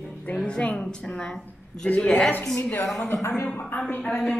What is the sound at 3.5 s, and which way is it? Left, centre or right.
Speech, left.